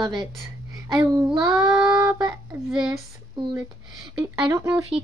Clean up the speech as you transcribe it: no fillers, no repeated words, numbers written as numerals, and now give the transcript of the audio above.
Love it. I love this lid. I don't know if you